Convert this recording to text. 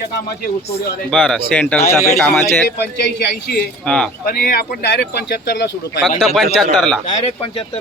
कामाचे ऊसतोडीवाले. बरं, सेंटरच्या बी कामाचे. 85-80 आहे. पण हे आपण डायरेक्ट 75 ला सोडू. फक्त 75ला. डायरेक्ट 75.